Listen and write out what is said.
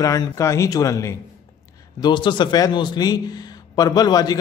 Brand का ही चूर्ण लें। दोस्तों, सफ़ेद मूसली प्रबल वाजीकरण।